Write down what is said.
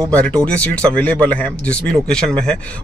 Meritorious seats available हैं जिस भी लोकेशन में है।